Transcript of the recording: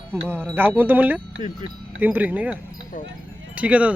बरं, गाव कोणतं म्हणले? पिंपरी. पिंपरी नाही का? हो. ठीक आहे दादा.